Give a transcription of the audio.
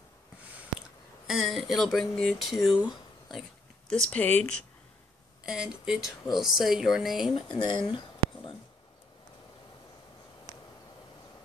And then it'll bring you to like this page, and it will say your name, and then hold on.